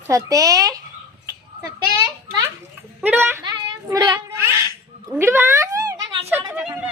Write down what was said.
സത്തേ, സത്തേ, വാ. ഇങ്ങട് വാ, ഇങ്ങട് വാ, ഇങ്ങട് വാ.